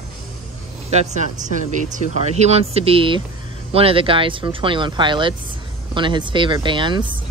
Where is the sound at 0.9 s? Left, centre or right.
Right.